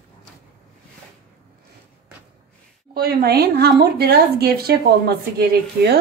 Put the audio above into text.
Koymayın. Hamur biraz gevşek olması gerekiyor.